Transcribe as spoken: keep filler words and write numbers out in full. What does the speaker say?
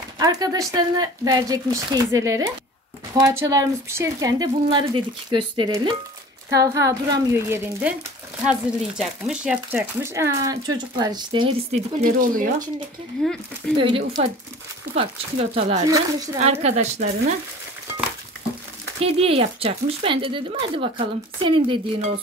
Arkadaşlarına verecekmiş teyzeleri. Poğaçalarımız pişerken de bunları dedik gösterelim. Talha duramıyor yerinde. Hazırlayacakmış, yapacakmış. Aa, çocuklar işte her istedikleri oluyor. Böyle ufak ufak çikolatalardan arkadaşlarına hediye yapacakmış. Ben de dedim hadi bakalım senin dediğin olsun.